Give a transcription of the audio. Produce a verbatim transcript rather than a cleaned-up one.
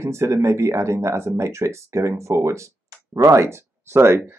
Consider maybe adding that as a matrix going forwards. Right, so.